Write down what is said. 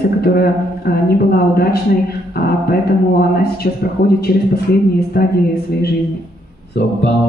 Которая не была удачной, поэтому она сейчас проходит через последние стадии своей жизни. So Bhava.